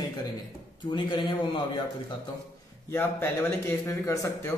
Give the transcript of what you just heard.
नहीं करेंगे। क्यों नहीं करेंगे वो मैं अभी आपको दिखाता हूँ। ये आप पहले वाले केस में भी कर सकते हो।